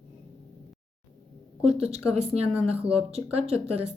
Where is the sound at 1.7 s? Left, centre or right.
Right.